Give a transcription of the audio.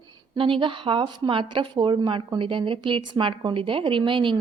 ನಾನೀಗ ಹಾಫ್ ಮಾತ್ರ ಫೋಲ್ಡ್ ಮಾಡ್ಕೊಂಡಿದ್ದೆ, ಅಂದರೆ ಪ್ಲೀಟ್ಸ್ ಮಾಡ್ಕೊಂಡಿದ್ದೆ. ರಿಮೈನಿಂಗ್.